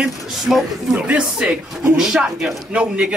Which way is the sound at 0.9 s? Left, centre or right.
Centre.